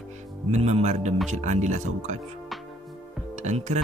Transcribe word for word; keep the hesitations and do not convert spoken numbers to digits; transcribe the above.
ምን መማር እንደምችል አንዴ ላሳውቃችሁ። ጠንክረን።